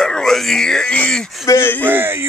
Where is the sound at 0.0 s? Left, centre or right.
Centre.